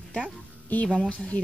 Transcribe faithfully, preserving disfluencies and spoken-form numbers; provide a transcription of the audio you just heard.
Y vamos a girar.